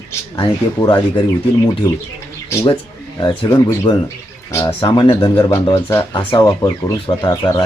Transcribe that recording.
आणि ते पोरं अधिकारी होतील, मोठे होतील. उगाच छगन भुजबळनं सामान्य धनगर बांधवांचा असा वापर करून स्वतःचा.